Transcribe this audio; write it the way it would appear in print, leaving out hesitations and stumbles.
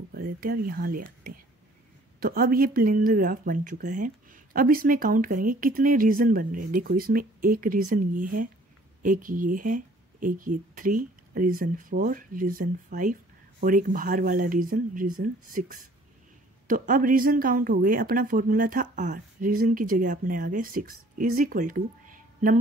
कर देते हैं और यहाँ ले आते हैं। तो अब ये प्लेनर ग्राफ बन चुका है। अब इसमें काउंट करेंगे कितने रीजन बन रहे हैं। देखो इसमें एक रीजन ये है, एक ये है, एक ये 3, रीजन 4, रीजन 5 और एक बाहर वाला रीजन, रीजन 6। तो अब रीजन काउंट हो गए। अपना फॉर्मूला था आर, रीजन की जगह अपने आ गए 6 is equal to number।